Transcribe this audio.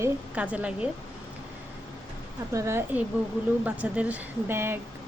কাজে লাগে। আপনারা এই বউগুলো বাচ্চাদের ব্যাগ।